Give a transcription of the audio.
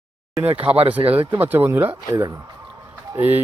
খাবার এসে গেছে, দেখতে পাচ্ছ বন্ধুরা? এই দেখো, এই।